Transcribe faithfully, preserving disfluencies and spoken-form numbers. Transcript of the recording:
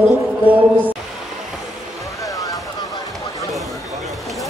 Form.